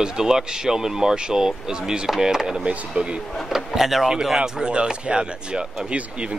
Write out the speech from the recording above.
Deluxe, Showman, Marshall, as Music Man, and a Mesa Boogie. And they're all going through those cabinets. Yeah, he's even